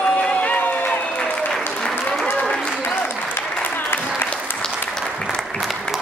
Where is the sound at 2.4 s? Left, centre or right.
Centre.